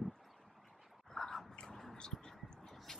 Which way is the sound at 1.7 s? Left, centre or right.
Centre.